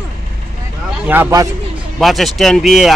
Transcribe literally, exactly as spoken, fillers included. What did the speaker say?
यहाँ बस bus stand भी है।